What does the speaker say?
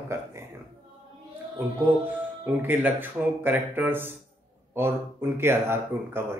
करते हैं। उनको उनके लक्षणों, करेक्टर्स और उनके आधार पर उनका।